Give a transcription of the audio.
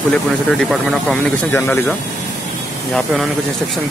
Phule Pune City Department of Communication Journalism. यहाँ पे उन्होंने कुछ इंस्ट्रक्शन।